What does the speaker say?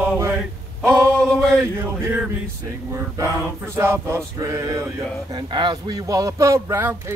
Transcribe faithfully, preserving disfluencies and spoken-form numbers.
Away, all the way, you'll hear me sing, we're bound for South Australia. And as we wallop around Cape